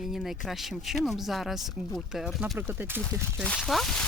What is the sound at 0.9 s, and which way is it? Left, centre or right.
Speech, centre.